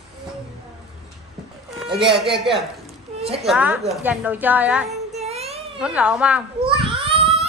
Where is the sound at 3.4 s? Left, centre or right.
Centre.